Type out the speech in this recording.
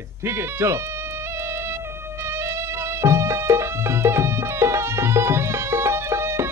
ठीक है। चलो।